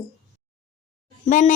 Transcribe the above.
Bana.